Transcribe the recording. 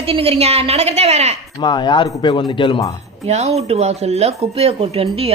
கத்தினுங்கிறீங்க, நடக்கிறதே வேற. அம்மா, யார் குப்பையை வந்து கேளுமா. என் வீட்டு வாசல்ல குப்பையை கொட்டு.